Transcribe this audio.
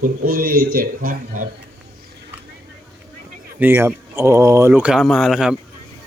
คุณอุ้ยเจ็ดท่านครับ นี่ครับ โอ้ลูกค้ามาแล้วครับ